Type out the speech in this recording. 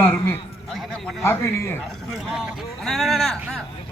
எல்லாருமே happy new year.